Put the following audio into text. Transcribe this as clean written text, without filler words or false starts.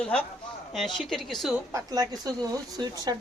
হক। শীতের কিছু পাতলা কিছু সুইট শার্ট।